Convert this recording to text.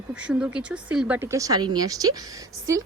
খুব সুন্দর কিছু সিল্ক বাটিকের শাড়ি নিয়ে আসছি। সিল্ক।